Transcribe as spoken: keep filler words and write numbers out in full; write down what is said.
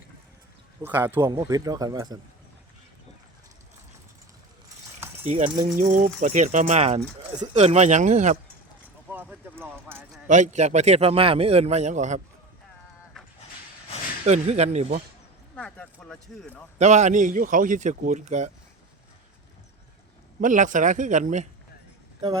ผู้ขาท่วงบ่ผิดเนาะคันว่าซั่น อีกอันหนึงอยู่ประเทศพม่าเอิ้นว่าหยังฮึครับ พ่อเพิ่นจำลองมาใช่ ไปจากประเทศพม่าไม่เอิ้นว่าหยังก่อครับ เอิ้นคือกันนี่บ่ น่าจะคนละชื่อเนาะ แต่ว่าอันนี้อยู่เขาคิชฌกูฏก็ มันลักษณะคือกันไหม แต่ว่า